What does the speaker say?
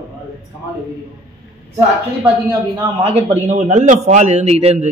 Let's come on video. So actually பார்த்தீங்க அப்படின்னா market பார்த்தீங்கன்னா ஒரு நல்ல ஃபால் இருந்துக்கிட்டே இருந்திருக்கு.